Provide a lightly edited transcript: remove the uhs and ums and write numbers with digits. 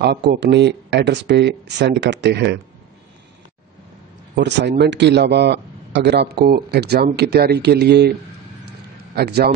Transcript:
आपको अपने एड्रेस पे सेंड करते हैं। और असाइनमेंट के अलावा अगर आपको एग्ज़ाम की तैयारी के लिए एग्ज़ाम।